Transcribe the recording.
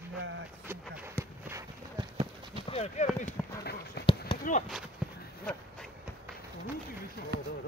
Блядь, сука. Первый, первый. Закрывай. Руки или что?